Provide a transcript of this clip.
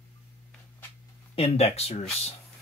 Indexers.